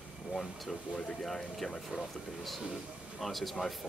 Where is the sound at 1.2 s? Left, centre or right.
Centre.